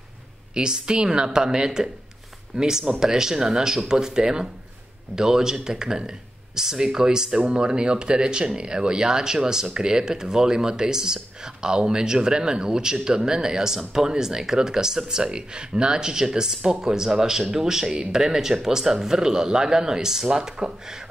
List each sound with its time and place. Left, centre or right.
0.6 s speech: right